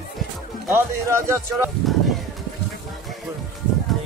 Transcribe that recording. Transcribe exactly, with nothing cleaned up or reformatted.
Hadi ihracat şarap.